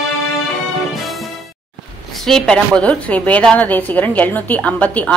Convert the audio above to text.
Sri பெரம்புதூர் Sri Vedanta தேசிகரின் 756.